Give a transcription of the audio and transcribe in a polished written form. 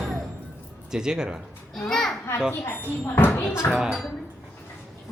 જે જે કરવાનું. હાથી હાથી. અચ્છા.